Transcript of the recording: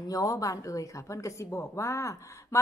ยอบ้านเอยค่ะ เพิ่นก็สิบอกว่า